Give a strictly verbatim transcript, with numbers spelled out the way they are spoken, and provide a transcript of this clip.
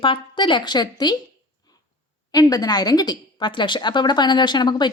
പത്ത് ലക്ഷത്തി എൺപതിനായിരം കിട്ടി. പത്ത് ലക്ഷം. അപ്പോൾ ഇവിടെ പതിനൊന്ന് ലക്ഷം നമുക്ക്.